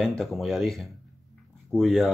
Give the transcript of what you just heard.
Como ya dije, cuya